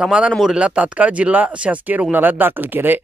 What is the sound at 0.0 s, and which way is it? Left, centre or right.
Speech, centre.